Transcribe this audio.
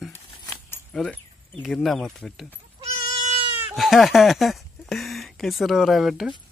अरे गिरना मत बेटू। कैसे रो रहा है बेटू?